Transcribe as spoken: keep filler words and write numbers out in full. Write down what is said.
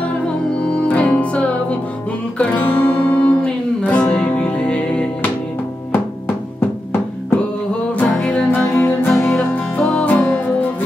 வாழ்வும் என் சாவும் உன் கண்ணின் அசைவிலே. ஓ நகில நகில நகில ஓ.